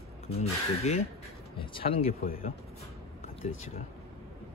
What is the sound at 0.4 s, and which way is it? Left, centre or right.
Speech, left.